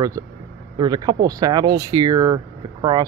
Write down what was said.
There's a couple saddles here, the cross.